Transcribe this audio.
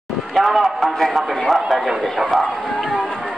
山の安全確認は大丈夫でしょうか。